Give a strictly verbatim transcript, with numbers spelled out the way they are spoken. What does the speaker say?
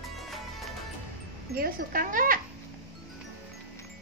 Geo suka nggak?